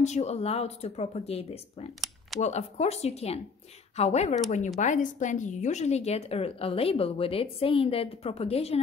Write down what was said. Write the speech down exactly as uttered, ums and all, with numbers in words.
You allowed to propagate this plant? Well, of course you can. However, when you buy this plant, you usually get a, a label with it saying that the propagation